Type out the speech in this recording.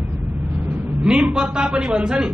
निम पत्ता पनि भन्छ नि।